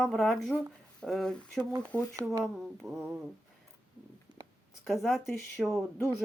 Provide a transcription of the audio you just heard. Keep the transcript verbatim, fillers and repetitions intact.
Вам раджу, е, чому хочу вам е, сказати, що дуже.